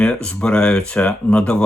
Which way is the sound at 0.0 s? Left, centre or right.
Centre.